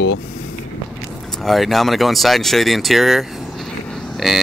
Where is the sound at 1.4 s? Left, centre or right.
Centre.